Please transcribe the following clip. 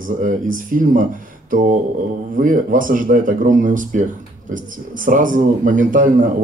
из фильма, то вас ожидает огромный успех. То есть сразу, моментально.